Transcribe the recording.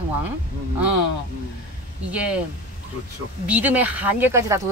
상황. 이게 그렇죠. 믿음의 한계까지 다.